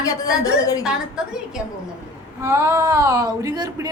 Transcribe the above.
തണുത്തത് കഴിക്കാൻ തോന്നുന്നുണ്ട്. ആ, ഒരു ഗർഭിണി.